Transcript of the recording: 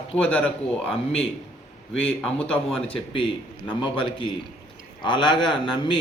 తక్కువ ధరకు అమ్ముతాము అని చెప్పి నమ్మబలికి అలాగా నమ్మి.